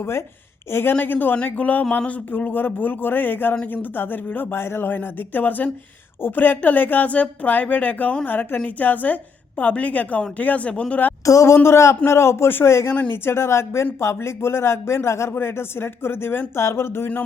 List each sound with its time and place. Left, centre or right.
0.0 s speech: left
3.5 s speech: centre
3.9 s speech: left
11.3 s speech: left